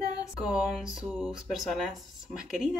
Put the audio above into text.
Con sus personas más queridas.